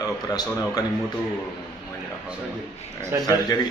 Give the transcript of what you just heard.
Operaasyoona yookaan immoo maal jedhama? Surgery.